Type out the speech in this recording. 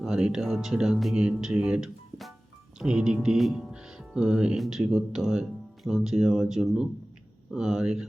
আর এটা হচ্ছে ডান দিকে এন্ট্রি গেট, এই দিক দিয়েই এন্ট্রি করতে হয় লঞ্চে যাওয়ার জন্য। আর এখান।